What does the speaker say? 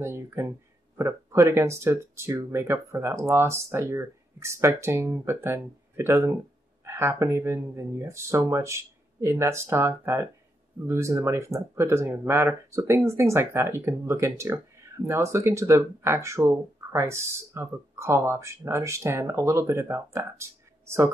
Then you can put a put against it to make up for that loss that you're expecting, but then if it doesn't happen even, then you have so much in that stock that losing the money from that put doesn't even matter. So things like that you can look into. Now let's look into the actual price of a call option and understand a little bit about that. So a